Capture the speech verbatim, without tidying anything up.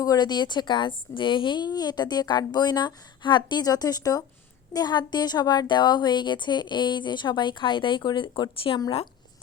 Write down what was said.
করে দিয়েছে কাজ, যে হেই এটা দিয়ে কাটবই না, হাতই যথেষ্ট। দিয়ে হাত দিয়ে সবার দেওয়া হয়ে গেছে। এই যে সবাই খাই দাই করে করছি আমরা।